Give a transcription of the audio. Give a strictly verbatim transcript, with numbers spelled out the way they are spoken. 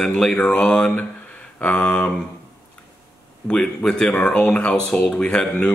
And later on, um, we, within our own household, we had numerous.